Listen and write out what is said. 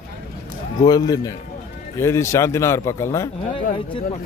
గోల్దిన్నే. ఏది, శాంతినగర్ పక్కన?